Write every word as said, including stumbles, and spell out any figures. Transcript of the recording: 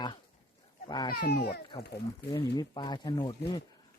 ปลาชะโนดครับผมเรื่องนี้มีปลาชะโนดนี่